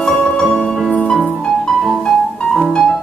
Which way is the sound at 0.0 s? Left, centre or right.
Centre.